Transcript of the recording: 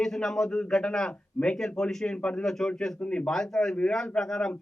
Case నమోదు ఘటన Medchal police station పరిధిలో చోటు చేసుకుంది. బాధితుల వివరాల ప్రకారం.